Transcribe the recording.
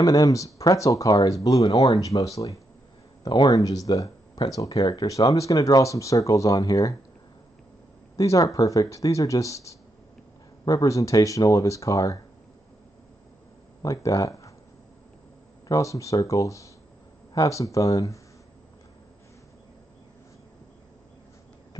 M&M's pretzel car is blue and orange mostly. The orange is the pretzel character. So I'm just going to draw some circles on here. These aren't perfect. These are just representational of his car. Like that. Draw some circles. Have some fun.